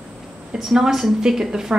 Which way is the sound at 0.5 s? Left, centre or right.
Centre.